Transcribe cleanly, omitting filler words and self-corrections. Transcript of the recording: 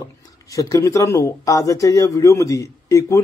शेतकरी मित्रांनो, आजच्या या व्हिडिओमध्ये एकूण